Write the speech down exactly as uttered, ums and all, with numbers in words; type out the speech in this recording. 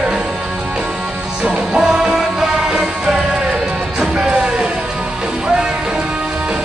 Someone like me could be.